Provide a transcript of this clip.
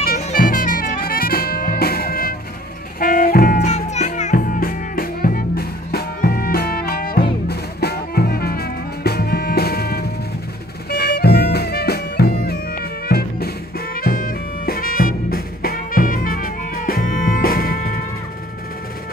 (no speech)